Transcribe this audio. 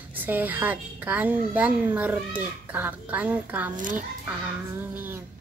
Sehatkan dan merdekakan kami. Amin.